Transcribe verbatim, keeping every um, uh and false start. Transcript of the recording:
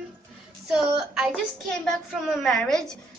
So I just came back from a marriage.